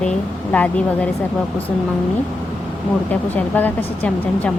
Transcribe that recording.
लादी वगैरे सर्व पुसून मग मी मूर्त्या पुसायला. बघा कशी चमचम.